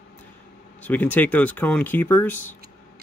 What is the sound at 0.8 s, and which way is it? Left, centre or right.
Speech, centre.